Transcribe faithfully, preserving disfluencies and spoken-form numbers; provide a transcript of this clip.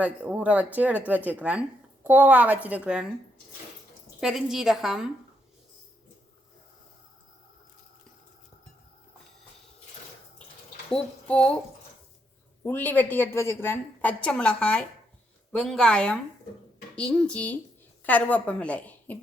ஊற வச்சு எடுத்து வச்சுருக்கிறேன். கோவா வச்சிருக்கிறேன். பெருஞ்சீரகம், உப்பு, உள்ளி வெட்டி எடுத்து வச்சுருக்கிறேன். பச்சை மிளகாய், வெங்காயம், இஞ்சி, கருவேப்பமில்லை.